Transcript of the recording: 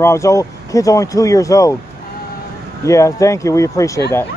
Wrong. Kid's only 2 years old. Yeah, thank you. We appreciate that.